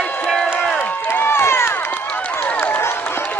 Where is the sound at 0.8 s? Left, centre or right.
Left.